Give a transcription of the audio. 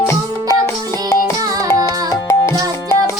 ঘুমটা খুলি নাও, লজ্জা।